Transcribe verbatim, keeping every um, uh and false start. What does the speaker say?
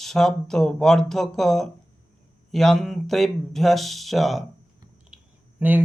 শব্দবর্ধক যন্ত্রেভ্যশ্চ।